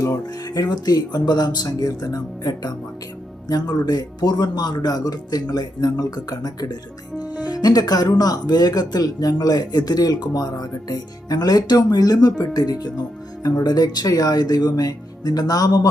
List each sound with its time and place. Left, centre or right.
0.0 s speech: left